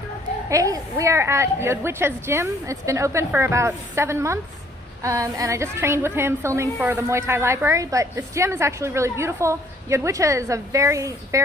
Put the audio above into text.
Hey, we are at Yodwicha's gym. It's been open for about 7 months, and I just trained with him filming for the Muay Thai Library, but this gym is actually really beautiful. Yodwicha is a very, very